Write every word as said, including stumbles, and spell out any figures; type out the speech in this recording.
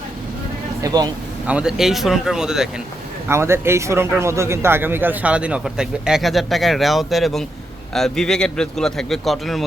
এবং আমাদের এই শোরুমটার মধ্যে দেখেন, আমাদের এই শোরুমটার মধ্যেও কিন্তু আগামীকাল সারাদিন অফার থাকবে। এক হাজার টাকায় রেওয়াতের এবং বিবেকের ড্রেসগুলো থাকবে কটনের মধ্যে।